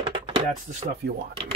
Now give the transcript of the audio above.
That's the stuff you want.